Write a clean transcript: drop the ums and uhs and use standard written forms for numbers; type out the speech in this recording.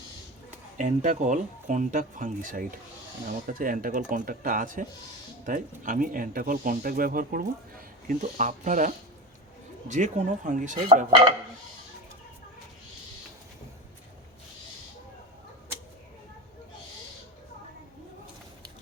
অ্যান্টাকল contact fungicide. আমার কাছে অ্যান্টাকল কন্ট্যাক্টটা আছে, তাই আমি অ্যান্টাকল কন্ট্যাক্ট ব্যবহার করব, কিন্তু আপনারা যে কোনো ফাঙ্গিসাইড ব্যবহার করবেন।